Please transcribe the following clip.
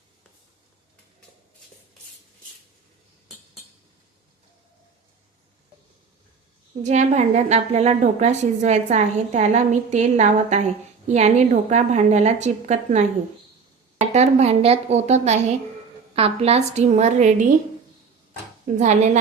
ज्या भांड्यात आपल्याला ढोकळा शिजवायचा आहे त्याला मी तेल लावत आहे, याने ढोकळा भांड्याला चिपकत नाही. बॅटर भांड्यात ओतत आहे. आपला स्टीमर रेडी झालेला.